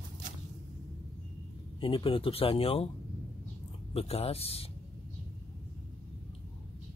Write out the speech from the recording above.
Ini penutup sanyo bekas.